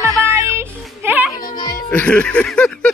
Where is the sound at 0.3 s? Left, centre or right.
Centre.